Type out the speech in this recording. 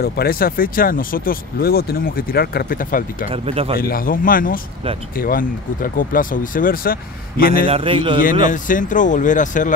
Para esa fecha nosotros luego tenemos que tirar carpeta asfáltica. Carpeta asfáltica. En las dos manos, claro, que van Cutral Có Plaza o viceversa, y en el centro volver a hacer.